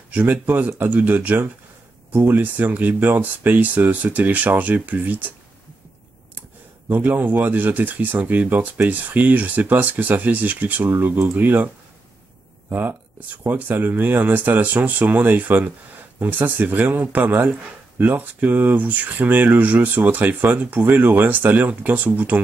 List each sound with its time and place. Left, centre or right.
0.1 s speech: centre
6.9 s speech: right